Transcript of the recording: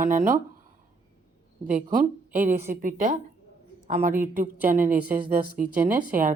বানানো। দেখুন, এই রেসিপিটা আমার YouTube channel SS Das কিচেনে শেয়ার।